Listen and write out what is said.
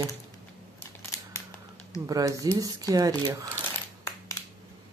Бразильский орех.